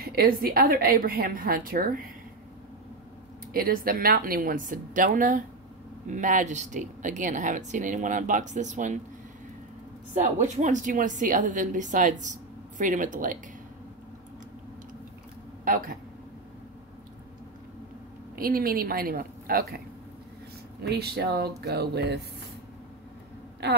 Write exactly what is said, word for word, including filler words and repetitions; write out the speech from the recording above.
Is the other Abraham Hunter. It is the mountainy one, Sedona Majesty. Again, I haven't seen anyone unbox this one. So, which ones do you want to see other than besides Freedom at the Lake? Okay. Eeny, meeny, miny, mo. Okay. We shall go with...